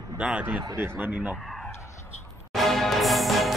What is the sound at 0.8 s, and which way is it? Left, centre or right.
Speech, right.